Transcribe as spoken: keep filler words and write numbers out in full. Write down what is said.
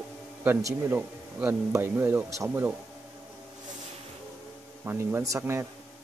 gần chín mươi độ, gần bảy mươi độ, sáu mươi độ. Màn hình vẫn sắc nét.